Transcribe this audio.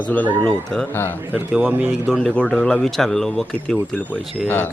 बाजूला लग्न होतं, तर तेव्हा मी एक दोन डेकोरेटरला विचारलं, बाबा किती होतील पैसे.